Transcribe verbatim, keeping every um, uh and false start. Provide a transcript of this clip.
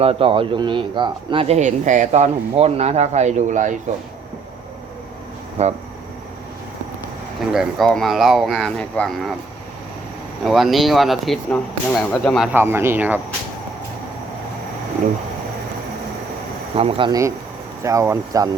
รอยต่ออยู่ตรงนี้ก็น่าจะเห็นแผลตอนผมพ่นนะ ถ้าใครดูไลฟ์สด ครับ ช่างแหลมก็มาเล่างานให้ฟังนะครับ วันนี้วันอาทิตย์เนาะช่างแหลมก็จะมาทำอันนี้นะครับ ดู ทำคันนี้จะเอาวันจันทร์